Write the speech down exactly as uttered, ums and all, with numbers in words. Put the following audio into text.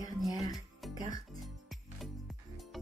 Dernière carte.